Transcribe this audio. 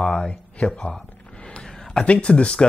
Hip Hop? I think to discuss